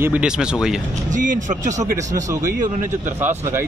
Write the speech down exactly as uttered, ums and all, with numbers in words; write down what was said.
ये भी डिसमिस हो गई है। जी, इनफ्रक्चुअस होकर डिसमिस हो गई है। उन्होंने जब दरख्वास्त लगाई।